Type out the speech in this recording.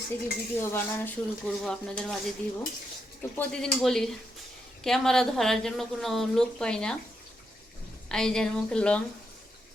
থেকে ভিডিও বানানো শুরু করব, আপনাদের মাঝে দিব। তো প্রতিদিন বলি, ক্যামেরা ধরার জন্য কোনো লোক পাই না। আমি যেন মুখে লং।